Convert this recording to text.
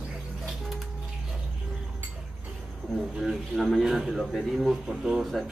Como en la mañana te lo pedimos por todos.